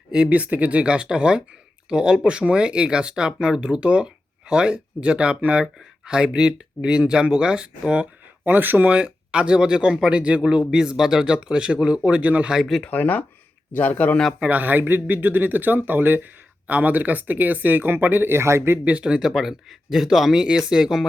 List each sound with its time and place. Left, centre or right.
0.1 s speech: right
8.4 s speech: right
8.9 s speech: right
12.9 s a man's voice: left
14.4 s speech: right
18.9 s speech: right
19.2 s speech: centre